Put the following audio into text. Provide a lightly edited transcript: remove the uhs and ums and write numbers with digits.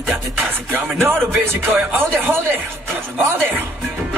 따뜻한 색감을 너로 비칠 거야. All day, all day, all day.